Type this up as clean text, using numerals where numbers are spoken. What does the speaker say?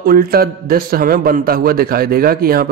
उल्टा दृश्य हमें बनता हुआ दिखाई देगा कि यहाँ।